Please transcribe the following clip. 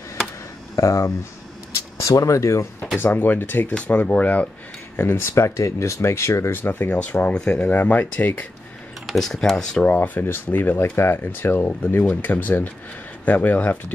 So what I'm going to do is I'm going to take this motherboard out and inspect it and just make sure there's nothing else wrong with it. And I might take this capacitor off and just leave it like that until the new one comes in. That way I'll have to do